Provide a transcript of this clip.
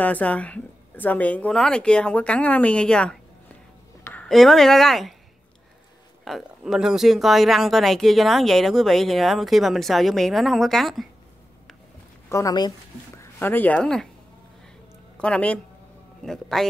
Sờ miệng của nó này kia, không có cắn má mi nghe chưa? Im má mi coi coi. Mình thường xuyên coi răng coi này kia cho nó vậy đó quý vị, thì khi mà mình sờ vô miệng nó không có cắn. Con nằm im. Nó giỡn nè. Con nằm im. Tay.